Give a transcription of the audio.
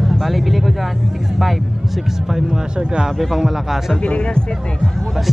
Bali, bili ko dyan, 6.5. 6.5 mga sir, grabe pang malakasan to. Pero bili ko dyan set eh. Pati.